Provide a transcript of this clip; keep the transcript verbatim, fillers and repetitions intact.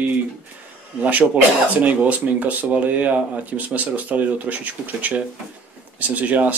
Z našeho pohledu laciný gól jsme inkasovali a, a tím jsme se dostali do trošičku křeče. Myslím si, že nás